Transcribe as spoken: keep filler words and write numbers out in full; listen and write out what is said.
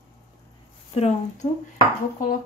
Pronto, vou colocar.